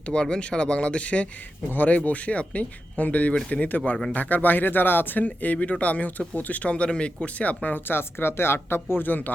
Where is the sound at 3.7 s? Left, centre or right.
Left.